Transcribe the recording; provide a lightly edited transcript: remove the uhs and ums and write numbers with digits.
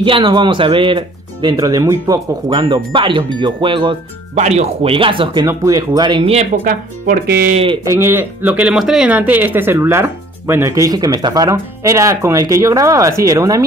Ya nos vamos a ver dentro de muy poco jugando varios videojuegos, varios juegazos que no pude jugar en mi época, porque lo que le mostré delante, este celular, bueno, el que dije que me estafaron, era con el que yo grababa, sí, era una